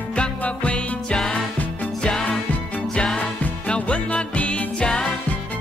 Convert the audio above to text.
赶快回家，家家，那温暖的家。